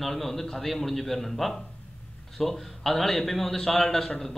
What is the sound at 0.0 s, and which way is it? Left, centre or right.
A man's voice, centre.